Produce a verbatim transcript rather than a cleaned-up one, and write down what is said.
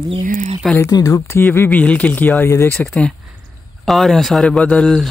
पहले इतनी धूप थी, अभी भी हल्की हल्की आ रही है, देख सकते हैं आ रहे हैं सारे बादल।